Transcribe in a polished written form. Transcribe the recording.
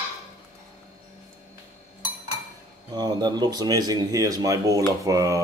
Oh, that looks amazing. Here's my bowl of